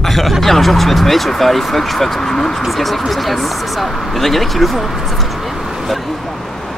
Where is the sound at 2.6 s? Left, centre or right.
Centre.